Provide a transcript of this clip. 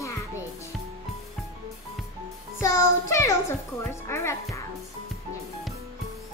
Cabbage. So turtles, of course, are reptiles.